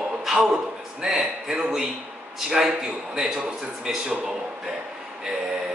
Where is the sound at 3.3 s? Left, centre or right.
Centre.